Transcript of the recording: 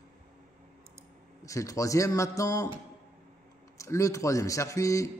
C'est le troisième maintenant. Le troisième circuit.